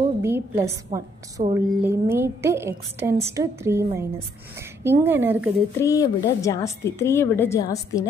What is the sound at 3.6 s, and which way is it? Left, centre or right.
A woman's voice, centre.